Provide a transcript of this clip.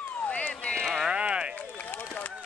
All right.